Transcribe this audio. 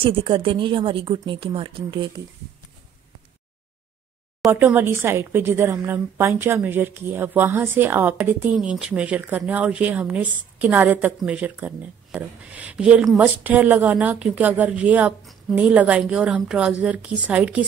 सीधी कर देनी है, जो हमारी घुटने की मार्किंग रहेगी। बॉटम वाली साइड पे जिधर हमने पांचा मेजर किया है वहां से आप 3.5 इंच मेजर करना है और ये हमने किनारे तक मेजर करना है। ये मस्ट है लगाना, क्योंकि अगर ये आप नहीं लगाएंगे और हम ट्राउजर की साइड की।